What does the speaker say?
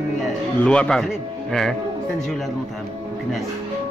الوطن. تنجيو لهذا المطعم مكناس.